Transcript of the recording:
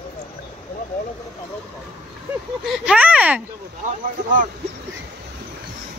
হ্যাঁ।